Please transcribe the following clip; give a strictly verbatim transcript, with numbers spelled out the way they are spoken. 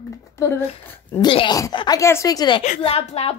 Bleh. I can't speak today. Blah, blah,